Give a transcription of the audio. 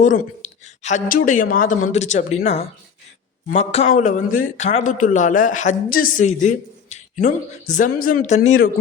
ஹஜ்ஜுடைய மாதம் வந்துருச்சு அப்படின்னா மக்காவில் வந்து காபத்துல்லால ஹஜ்ஜு செய்து இன்னும் ஜம்ஜம் தண்ணீரை.